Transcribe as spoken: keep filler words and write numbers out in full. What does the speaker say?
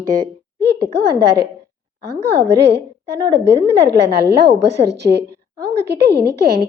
வீட்டுக்கு வந்தார். அங்கே அவர் தன்னோட விருந்தினர்களை நல்லா உபசரித்து அவங்க கிட்ட இனிக்க இனிக்க.